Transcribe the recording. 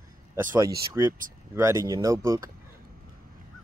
That's why you script, you write in your notebook.